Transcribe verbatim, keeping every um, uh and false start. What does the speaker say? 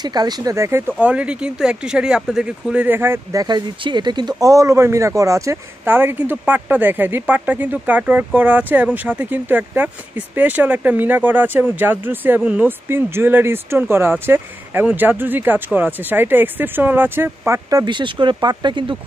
কালেকশনটা দেখাই। তো অলরেডি কিন্তু একটি শাড়ি আপনাদেরকে খুলে দেখায় দেখাই দিচ্ছি। এটা কিন্তু অল ওভার মিনা করা আছে। তার আগে কিন্তু পাটটা দেখাই দিই। পাটটা কিন্তু কাটওয়ার্ক করা আছে এবং সাথে কিন্তু একটা স্পেশাল একটা মিনা করা আছে এবং জারদৌসি এবং nose pin jewellery stone করা আছে এবং জারদৌসি কাজ করা আছে। শাড়িটা এক্সেপশনাল আছে। পাটটা বিশেষ করে পাটটা কিন্তু।